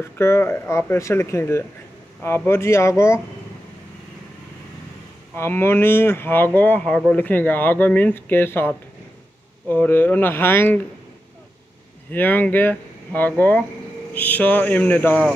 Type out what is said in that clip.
इसको आप ऐसे लिखेंगे, 아버지하고 어머니하고 하고 लिखेंगे। 하고 means के साथ, और उन हैंग ह्यंग हागो स इमनिदा।